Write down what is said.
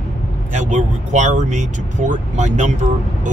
That will require me to port my number